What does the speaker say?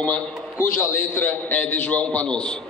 Cuja letra é de João Panosso.